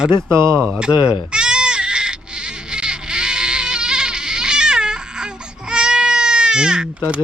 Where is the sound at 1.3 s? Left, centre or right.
Right.